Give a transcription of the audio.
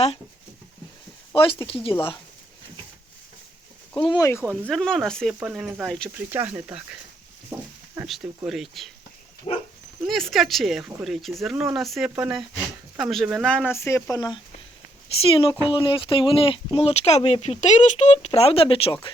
Ось такі діла. Коло моїх он зерно насипане, не знаю, чи притягне так. Бачите, в кориті. Не скаче в кориті, зерно насипане, там живина насипана, сіно коло них, та й вони молочка вип'ють, та й ростуть, правда, бичок?